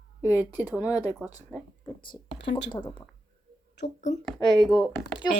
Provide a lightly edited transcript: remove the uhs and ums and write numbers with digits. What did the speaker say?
이거 에티 더 넣어야 될 것 같은데? 그치. 조금 더 넣어봐. 조금? 에 이거 쭉.